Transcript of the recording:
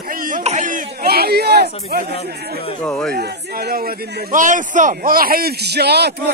حيد حيد. Wah, عصام، wa حيد الجهات.